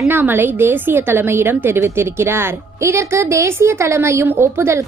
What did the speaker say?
அண்ணாமலை தேசிய தலைமையிடம் தெரிவித்திருக்கிறார். இதற்கு தேசிய தலைமையும் ஒப்புதல்.